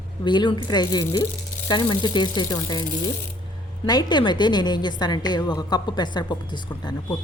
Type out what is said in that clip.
వీలు ఉంటే ట్రై చేయండి, కానీ మంచి టేస్ట్ అయితే ఉంటాయండి ఇవి. నైట్ టైం అయితే నేను ఏం చేస్తానంటే ఒక కప్పు పెసరపప్పు తీసుకుంటాను.